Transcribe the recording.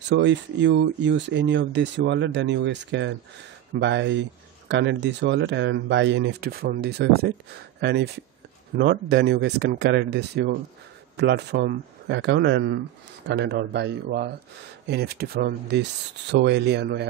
So if you use any of this wallet, then you guys can buy connect this wallet and buy NFT from this website, and if not, then you guys can connect this your platform account and connect or buy NFT from this Soallian